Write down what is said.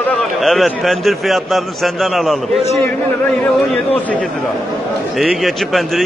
Evet, pendir fiyatlarını senden alalım. Keçi 20 lira, yine 17-18 lira. İyi, geçi pendiri.